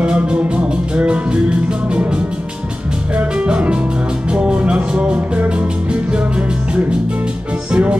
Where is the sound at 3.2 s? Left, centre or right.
Right.